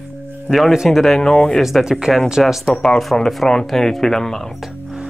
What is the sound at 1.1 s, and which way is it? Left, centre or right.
Speech, centre.